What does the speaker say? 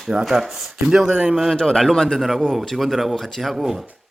아까 김재용 사장님은 저거 난로 만드느라고 직원들하고 같이 하고.